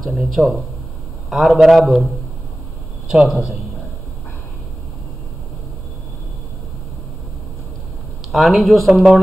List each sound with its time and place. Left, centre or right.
0.0 s speech: centre
3.1 s a man's voice: centre
8.3 s speech: centre